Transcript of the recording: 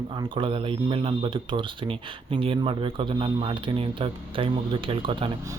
ಅಂದ್ಕೊಳ್ಳೋದಲ್ಲ, ಇನ್ಮೇಲೆ ನಾನು ಬದುಕು ತೋರಿಸ್ತೀನಿ, ನಿಂಗೆ ಏನು ಮಾಡಬೇಕು ಅದನ್ನು ನಾನು ಮಾಡ್ತೀನಿ ಅಂತ ಕೈ ಮುಗಿದು ಕೇಳ್ಕೊತಾನೆ.